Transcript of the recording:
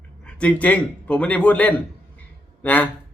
จริงๆ ผมไม่ได้พูดเล่น นะ